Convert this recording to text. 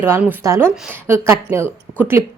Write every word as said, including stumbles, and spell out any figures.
వాళ్ళు ముస్తాలు కట్ కుట్లు.